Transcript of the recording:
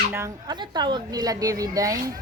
Ng, ano tawag nila diri, day?